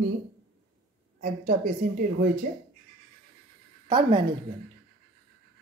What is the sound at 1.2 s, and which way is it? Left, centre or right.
A woman's voice, right.